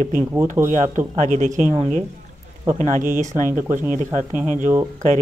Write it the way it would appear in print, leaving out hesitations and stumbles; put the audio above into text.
Pink booth हो गया, आप तो आगे देखे ही होंगे। और फिर आगे इस लाइन का कोचिंग ये दिखाते हैं जो।